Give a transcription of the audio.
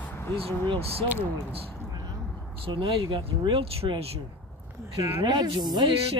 These are real silver ones. Wow. So now you got the real treasure. Congratulations.